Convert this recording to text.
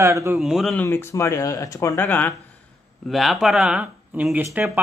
ಮೂರನ್ನು ಮಿಕ್ಸ್ ಮಾಡಿ ಹಚ್ಕೊಂಡಾಗ ವ್ಯಾಪಾರ ನಿಮ್ಗೆ ಎಷ್ಟೇ.